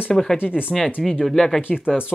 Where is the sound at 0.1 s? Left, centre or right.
Centre.